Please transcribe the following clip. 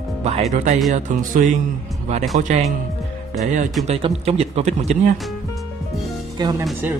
Và hãy rửa tay thường xuyên và đeo khẩu trang để chung tay chống dịch Covid-19 nhé. Cái hôm nay mình sẽ.